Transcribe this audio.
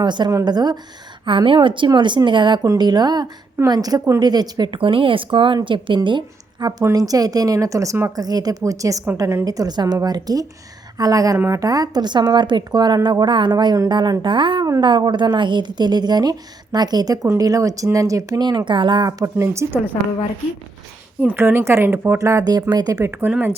అవసరం ఉండదు, ఆమె వచ్చి మొలిసింది కదా కుండీలో, మంచిగా కుండీ తెచ్చిపెట్టుకొని వేసుకో అని చెప్పింది. అప్పటి నుంచి అయితే నేను తులసి మొక్కకి అయితే పూజ చేసుకుంటానండి, తులసి అమ్మవారికి. అలాగనమాట. తులసి అమ్మవారు పెట్టుకోవాలన్నా కూడా ఆనవాయి ఉండాలంట, ఉండకూడదో నాకైతే తెలియదు, కానీ నాకైతే కుండీలో వచ్చిందని చెప్పి నేను ఇంకా అలా అప్పటి నుంచి తులసి అమ్మవారికి ఇంట్లోనే ఇంకా 2 పూట్ల దీపం అయితే పెట్టుకొని మంచి.